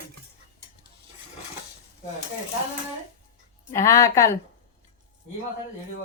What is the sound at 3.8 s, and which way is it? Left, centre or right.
Speech, centre.